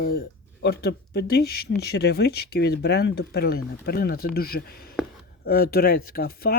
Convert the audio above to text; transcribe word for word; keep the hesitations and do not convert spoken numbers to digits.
Ортопедичні черевички від бренду Перлина. Перлина — це дуже е, турецька.